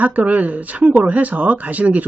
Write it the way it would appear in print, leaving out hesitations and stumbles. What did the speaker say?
학교를 참고로 해서 가시는 게.